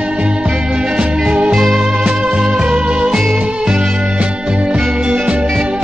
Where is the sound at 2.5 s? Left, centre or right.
Right.